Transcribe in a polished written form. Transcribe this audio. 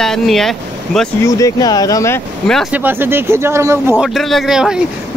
Plan नहीं है, बस व्यू देखने आया था मैं। आसे पासे देखे जा रहा हूँ, मेरे को बहुत डर लग रहा है भाई।